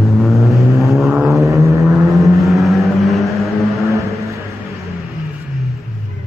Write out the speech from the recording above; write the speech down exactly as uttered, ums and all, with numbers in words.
(no speech)